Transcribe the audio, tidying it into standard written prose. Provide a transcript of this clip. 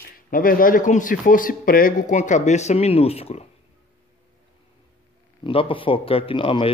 Na verdade é como se fosse prego com a cabeça minúscula. Não dá para focar aqui não, mas